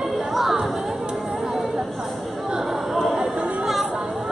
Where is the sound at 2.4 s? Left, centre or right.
Centre.